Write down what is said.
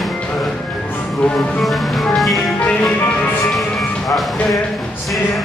Que tem aquece.